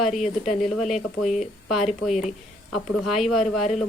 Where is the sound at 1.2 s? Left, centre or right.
Left.